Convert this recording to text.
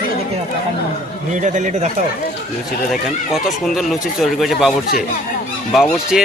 মেয়েটা তাহলে একটু দেখাও। লুচিটা দেখেন কত সুন্দর লুচি তৈরি করেছে বাবুর্চি। বাবুর্চি।